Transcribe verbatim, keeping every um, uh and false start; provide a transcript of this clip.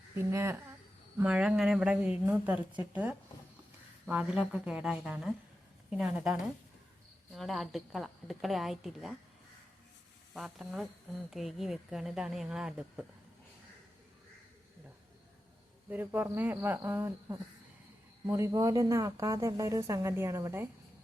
പിന്നെ മഴ അങ്ങനെ ഇവിടെ വീണു തെറിച്ചിട്ട് വാതിലൊക്കെ കേടായതാണ്. പിന്നാണ് ഇതാണ് ഞങ്ങളുടെ അടുക്കള. അടുക്കള ആയിട്ടില്ല, പാത്രങ്ങൾ കഴുകി വെക്കുകയാണ്. ഇതാണ് ഞങ്ങളുടെ അടുപ്പ്. ഇതൊരു പുറമെ മുറി പോലെ ഒന്നും ആക്കാതെ ഉള്ളൊരു സംഗതിയാണ് ഇവിടെ.